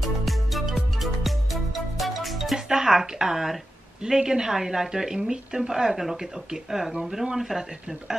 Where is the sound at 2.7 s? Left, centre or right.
Centre.